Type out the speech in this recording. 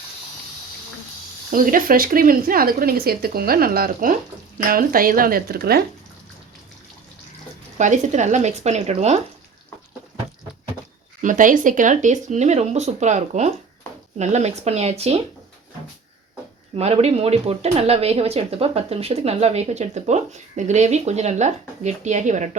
உங்கள்கிட்ட fresh cream இருந்துச்சுன்னா அதை கூட நீங்கள் சேர்த்துக்கோங்க, நல்லாயிருக்கும். நான் வந்து தயிர் தான் வந்து எடுத்துருக்கிறேன். இப்போ அதை சேர்த்து நல்லா மிக்ஸ் பண்ணி விட்டுடுவோம். நம்ம தயிர் சேர்க்கறனால டேஸ்ட் இன்னுமே ரொம்ப சூப்பராக இருக்கும். நல்லா மிக்ஸ் பண்ணியாச்சு. மறுபடியும் மூடி போட்டு நல்லா வேக வச்சு எடுத்துப்போம். 10 நிமிஷத்துக்கு நல்லா வேக வச்சு எடுத்துப்போம். இந்த கிரேவி கொஞ்சம் நல்லா கெட்டியாகி வரட்டும்.